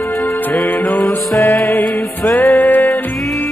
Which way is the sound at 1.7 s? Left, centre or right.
Centre.